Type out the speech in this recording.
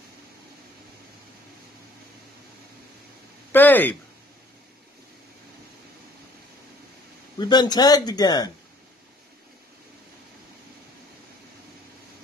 Babe! We've been tagged again.